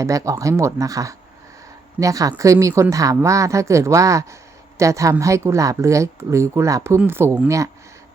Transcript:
Back ออกให้หมดนะคะ เนี่ยค่ะ เคยมีคนถามว่าถ้าเกิดว่า จะทำให้กุหลาบเลื้อยหรือกุหลาบพุ่มสูงเนี่ย